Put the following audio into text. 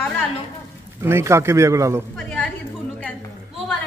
आप डालो। नहीं, काके भैया को डालो। पर यार ये दोनों क्या वो वाला।